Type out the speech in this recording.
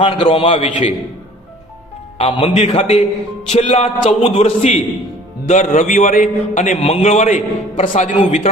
કરવામાં આવે છે. આ મંદિર ખાતે છેલ્લા 14 વર્ષથી દર રવિવારે અને મંગળવારે પ્રસાદીનું વિતરણ.